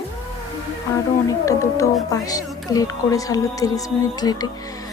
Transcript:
আরও অনেকটা দূর, তো বাস লেট করে ছাড়লো 30 মিনিট লেটে।